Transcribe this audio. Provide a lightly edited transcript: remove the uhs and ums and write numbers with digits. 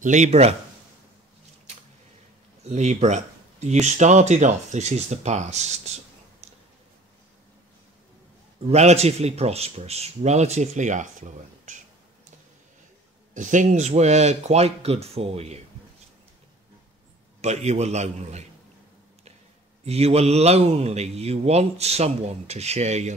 Libra. Libra, you started off, this is the past, relatively prosperous, relatively affluent. Things were quite good for you, but you were lonely. You were lonely. You want someone to share your